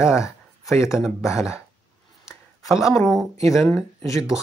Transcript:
فيتنبه له. فالأمر إذن جد.